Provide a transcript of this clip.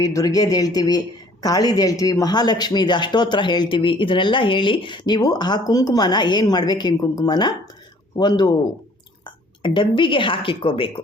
ದುರ್ಗೆದು ಹೇಳ್ತೀವಿ, ಕಾಳಿದು ಹೇಳ್ತೀವಿ, ಮಹಾಲಕ್ಷ್ಮಿದು ಅಷ್ಟೋತ್ತರ ಹೇಳ್ತೀವಿ. ಇದನ್ನೆಲ್ಲ ಹೇಳಿ ನೀವು ಆ ಕುಂಕುಮನ ಏನು ಮಾಡಬೇಕು, ಈ ಕುಂಕುಮನ ಒಂದು ಡಬ್ಬಿಗೆ ಹಾಕಿಕ್ಕೋಬೇಕು.